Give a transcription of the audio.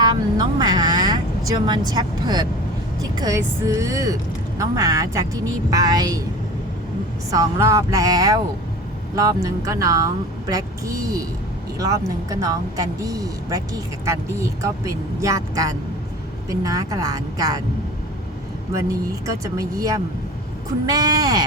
ามน้องหมา German Shepherd ที่เคยซื้อน้องหมาจากที่นี่ไป สองรอบแล้ว รอบหนึ่งก็น้องแบล็กกี้ อีกรอบหนึ่งก็น้องกันดี้แบล็กกี้กับกันดี้ก็เป็นญาติกัน เป็นน้ากับหลานกัน วันนี้ก็จะมาเยี่ยมคุณแม่